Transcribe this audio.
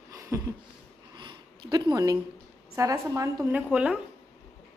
Good morning. सारा सामान तुमने खोला?